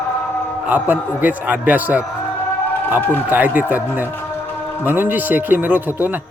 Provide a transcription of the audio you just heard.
आपण उगेच अभ्यासक, आपण कायदेतज्ञ म्हणून जी शेखी मिरवत होतो ना.